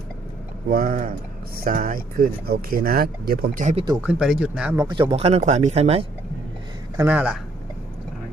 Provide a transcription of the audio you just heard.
ว่างซ้ายขึ้น โอเคนะ เดี๋ยวผมจะให้พี่ตู่ขึ้นไปแล้วหยุดนะ มองกระจกมองข้างด้านขวามีใครไหม ข้างหน้าล่ะ